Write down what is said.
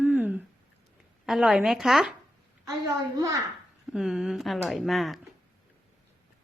อร่อยไหมคะ อร่อยมาก อืม อร่อยมาก